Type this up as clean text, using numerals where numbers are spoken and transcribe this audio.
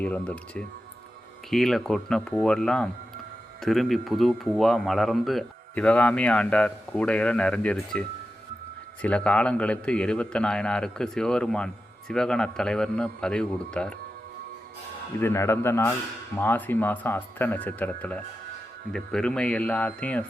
வந்துடுச்சு. கீழே கொட்டின பூவெல்லாம் திரும்பி புது பூவாக மலர்ந்து சிவகாமி ஆண்டார் கூடையில் நிறைஞ்சிருச்சு. சில காலம் கழித்து எறிபத்த நாயனாருக்கு சிவபெருமான் சிவகண தலைவர்னு பதவி கொடுத்தார். இது நடந்த நாள் மாசி மாதம் அஸ்த நட்சத்திரத்தில். இந்த பெருமை எல்லாத்தையும்.